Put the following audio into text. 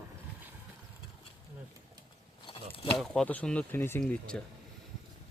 দেখো কত সুন্দর ফিনিশিং দিচ্ছে।